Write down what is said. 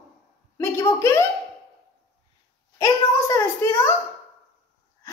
¿Me equivoqué? ¿Él no usa vestido?